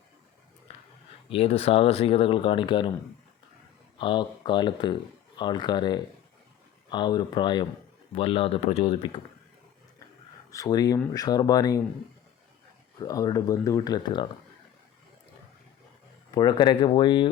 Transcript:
ഏത് സാഹസികതകൾ കാണിക്കാനും ആ കാലത്ത് ആൾക്കാരെ ആ ഒരു പ്രായം വല്ലാതെ പ്രചോദിപ്പിക്കും. സൂര്യയും ഷെർബാനിയും അവരുടെ ബന്ധുവീട്ടിലെത്തിയതാണ്. പുഴക്കരയ്ക്ക് പോയി.